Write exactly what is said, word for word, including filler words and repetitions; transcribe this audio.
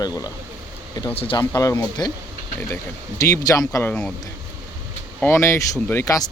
এগুলো। এটা হচ্ছে জাম কালারের মধ্যে, এই দেখেন ডিপ জাম কালারের মধ্যে অনেক সুন্দর এই কাজ।